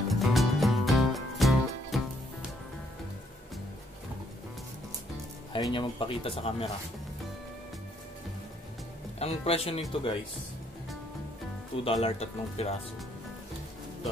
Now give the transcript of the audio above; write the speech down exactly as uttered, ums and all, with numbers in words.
Ayaw niya magpakita sa camera. Ang presyo nito guys, two dollars tatlong piraso.